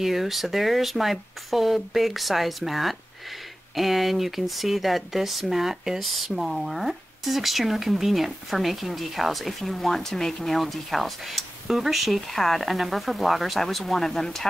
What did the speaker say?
So there's my full big size mat, and you can see that this mat is smaller. This is extremely convenient for making decals if you want to make nail decals. UberChic had a number of her bloggers, I was one of them,